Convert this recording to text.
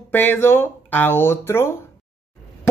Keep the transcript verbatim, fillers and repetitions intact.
Pedo a otro?